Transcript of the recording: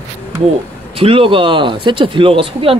뭐 딜러가, 세차 딜러가 소개한.